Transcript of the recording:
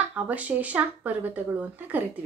ಅವಶೇಷ ಪರ್ವತಗಳು ಅಂತ ಕರಿತೀವಿ.